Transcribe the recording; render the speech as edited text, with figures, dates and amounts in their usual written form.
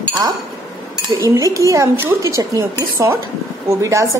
आप जो इमली की या अमचूर की चटनी होती है, सौंठ, वो भी डाल सकते।